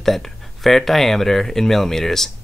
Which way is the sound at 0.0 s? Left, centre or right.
Centre.